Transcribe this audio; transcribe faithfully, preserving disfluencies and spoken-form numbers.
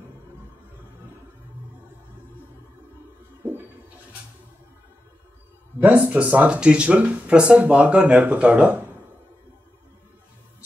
Does Prasad teach well? Prasad బాగా నేర్పుతాడా?